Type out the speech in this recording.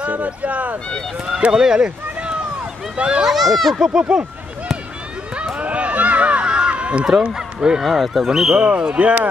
Viens, relais, allez. Allez, pum, pum, pum, pum. ¿Entró? Oui. Ah, está bonito. Oh, bien.